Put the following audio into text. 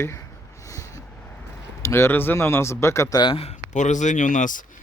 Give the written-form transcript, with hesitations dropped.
Резина у нас БКТ. По резині у нас.